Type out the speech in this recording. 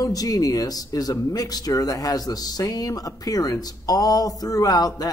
Homogeneous is a mixture that has the same appearance all throughout that